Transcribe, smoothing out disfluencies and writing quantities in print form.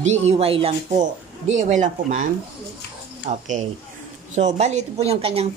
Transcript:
DIY lang po. DIY lang po, ma'am. Okay. So, bali ito po yung kanyang